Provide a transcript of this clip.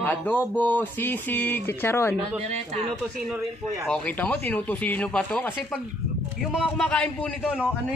Adobo, sisig. Chicharon. Tinutosino rin po yan. O, kita mo, tinutusino pa to. Kasi pag yung mga kumakain po nito, no, ano.